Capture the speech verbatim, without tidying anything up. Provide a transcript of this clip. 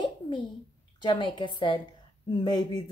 Me, Jamaica said. Maybe.